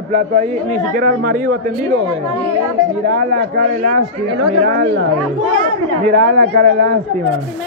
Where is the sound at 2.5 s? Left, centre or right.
Centre.